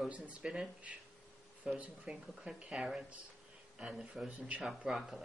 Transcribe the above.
Frozen spinach, frozen crinkle cut carrots, and the frozen chopped broccoli.